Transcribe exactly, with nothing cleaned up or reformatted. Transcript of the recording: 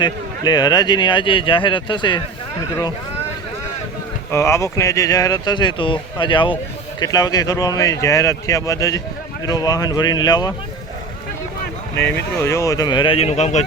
એટલે હરાજીની આજે જાહેરાત થશે મિત્રો, આવકની આજે જાહેરાત થશે. તો આજે આવક કેટલા વાગે કરવામાં આવે, જાહેરાત થયા બાદ જ મિત્રો વાહન ભરીને લાવવા. ને મિત્રો, જોવો તમે હરાજીનું કામકાજ.